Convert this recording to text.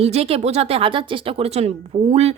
নিজেকে বোঝাতে হাজার চেষ্টা করেছেন ভুল।